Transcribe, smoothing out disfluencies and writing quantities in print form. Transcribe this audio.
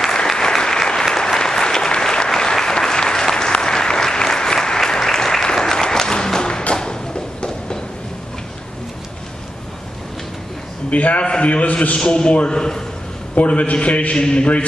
On behalf of the Elizabeth School Board, Board of Education, and the Great